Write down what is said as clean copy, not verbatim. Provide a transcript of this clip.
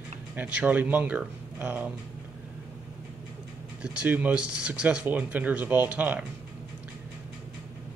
and Charlie Munger, the two most successful infenders of all time.